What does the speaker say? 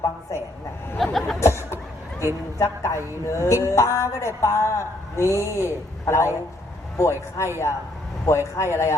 บางแสนน่ะ กินจักไก่เลย กินปลาก็ได้ปลา นี่ อะไร เราป่วยไข้อ่ะ ป่วยไข้อะไรอ่ะ